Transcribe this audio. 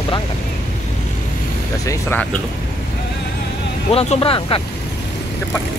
Berangkat. Biasanya istirahat dulu. Oh, langsung berangkat. Cepat.